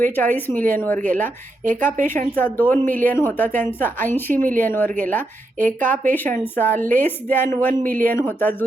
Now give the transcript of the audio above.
44 मिलियनवर गेला. एका पेशंटचा 2 मिलियन होता, त्यांचा 80 मिलियनवर गेला. एका पेशंटचा लेस दॅन 1 मिलियन होता.